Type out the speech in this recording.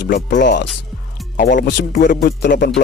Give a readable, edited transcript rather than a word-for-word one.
Awal musim 2018